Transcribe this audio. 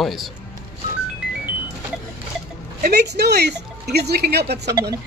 Noise. It makes noise! He's looking up at someone.